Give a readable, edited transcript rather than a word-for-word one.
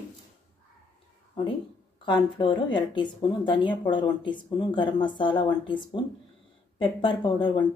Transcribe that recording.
ನೋಡಿ, cornflour 2 tea spoon, ಧನಿಯಾ powder 1 tea spoon, garam masala 1 teaspoon, pepper powder 1.